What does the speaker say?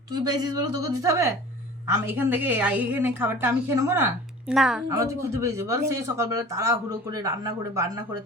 তুই পেয়েছিস বলে তোকে দিতে হবে? আমি এখান থেকে এখানে খাবারটা আমি খেয়ে নেবো না? না। আমার তো খিদে পেয়েছে বল। সেই সকালবেলা তাড়াহুড়ো করে রান্না করে বান্না করে।